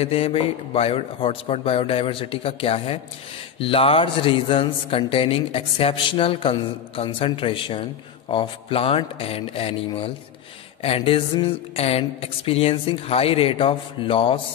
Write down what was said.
लेते हैं भाई bio hotspot biodiversity का क्या है। Large regions containing exceptional concentration of plant and animals and experiencing high rate of loss.